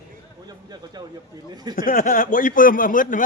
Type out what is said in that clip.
โอ้ย ยังเขาเจ้าเหยียบตีนนี่ บ่อีเปิมมามืด